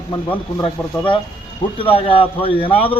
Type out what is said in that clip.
ಮಂದಿ ಬಂದು ಕುಂದ್ರಾಕ್ ಬರ್ತದ. ಹುಟ್ಟಿದಾಗ ಅಥವಾ ಏನಾದರೂ.